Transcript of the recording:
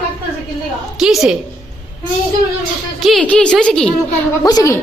কি হইছে? কি কি হইছে? কি হইছে কি?